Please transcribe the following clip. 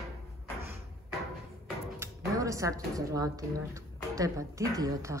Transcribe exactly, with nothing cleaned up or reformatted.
მეორე სართულზე რო ავდივართ, გვხვდება დიდი ოთახი.